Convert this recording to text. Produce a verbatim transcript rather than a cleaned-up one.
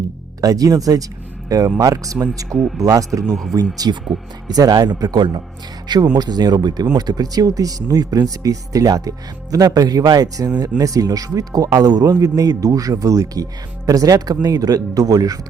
одинадцять е, марксманську бластерну гвинтівку. І це реально прикольно. Що ви можете з нею робити? Ви можете прицілитись, ну і в принципі стріляти. Вона перегрівається не сильно швидко, але урон від неї дуже великий. Перезарядка в неї доволі швидка.